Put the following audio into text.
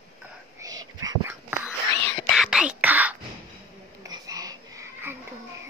Ipaprank ko ngayon tatay ko. Kasi andun.